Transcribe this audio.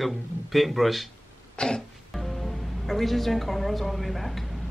A paintbrush. Are we just doing cornrows all the way back?